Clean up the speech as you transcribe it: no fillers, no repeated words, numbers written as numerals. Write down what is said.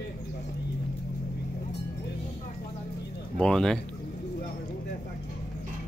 Bom, né?